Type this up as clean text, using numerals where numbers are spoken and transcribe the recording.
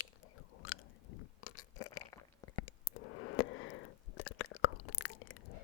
Słuchaj. Tylko mnie.